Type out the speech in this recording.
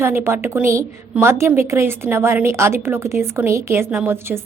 పట్టుకుని మద్యం విక్రయిస్తున్న వారిని అదుపులోకి తీసుకుని కేసు నమోదు చేశారు.